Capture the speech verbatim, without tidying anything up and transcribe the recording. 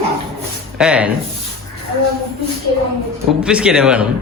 ஏன் உப்பு பிஸ்கெட் வேணும்.